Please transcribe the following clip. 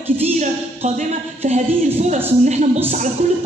كتيرة قادمة. فهذه الفرص وان إحنا نبص على كل.